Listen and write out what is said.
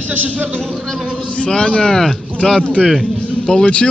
Саня, та ты получил?